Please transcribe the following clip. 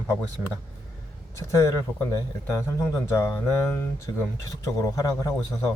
봐보겠습니다. 차트를 볼 건데 일단 삼성전자는 지금 계속적으로 하락을 하고 있어서.